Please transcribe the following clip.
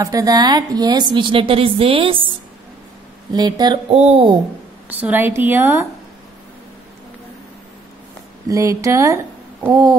After that, yes, which letter is this? Letter O. So write here letter O.